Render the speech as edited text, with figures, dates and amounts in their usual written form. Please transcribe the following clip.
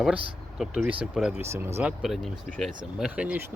Реверс, тобто 8 вперед, 8 назад, передній міст включається механічно.